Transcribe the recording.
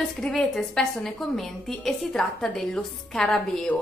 Scrivete spesso nei commenti e si tratta dello scarabeo.